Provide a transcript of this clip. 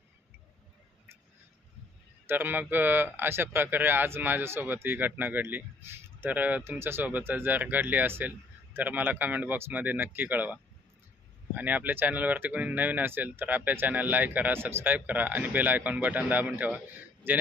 तर मग अशा प्रकारे आज माझ्यासोबत ही घटना घडली. तर तुमच्यासोबत जर घडली असेल तर मला कमेंट बॉक्समध्ये नक्की कळवा. आणि आपल्या चॅनलवरती कोणी नवीन असेल तर आपल्या चॅनल लाईक करा, सबस्क्राईब करा आणि bell icon button दाबून ठेवा. जेणे.